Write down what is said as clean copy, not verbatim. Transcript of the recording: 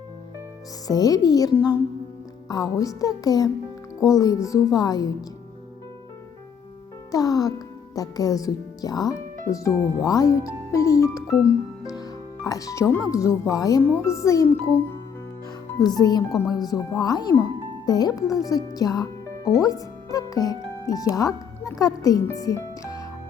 Все вірно. А ось таке, коли взувають? Так, таке взуття взувають влітку. А що ми взуваємо взимку? Взимку ми взуваємо тепле взуття. Ось таке, як на картинці.